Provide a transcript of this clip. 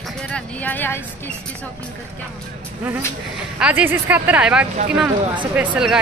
नहीं आया, इसकी शॉपिंग करके। आज इस खातर आए बाकी मैं स्पेशल।